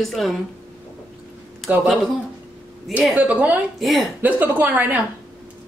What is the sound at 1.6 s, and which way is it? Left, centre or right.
Speech, centre.